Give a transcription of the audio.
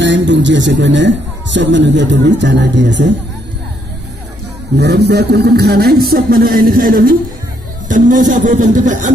Time pungji ase koine sob manu ke etu bi janai di ase. Morom pra kun kun kha nai, sob manu ahine khai lobi. Tammo sa bo pang tu pa.